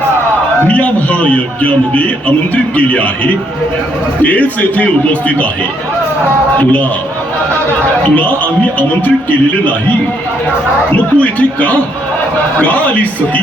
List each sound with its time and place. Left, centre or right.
0.7 s a man's voice: left
4.2 s a man's voice: left
10.9 s a man's voice: left